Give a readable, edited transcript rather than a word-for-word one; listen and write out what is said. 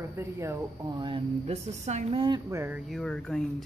A video on this assignment where you are going